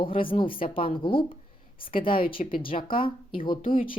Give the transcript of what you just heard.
Огризнувся пан Глуб, скидаючи піджака і готуючи.